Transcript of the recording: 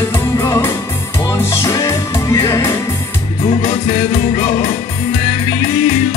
Dugo očekujem, dugo te dugo ne.